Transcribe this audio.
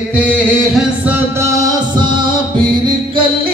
हैं सदा साबिर।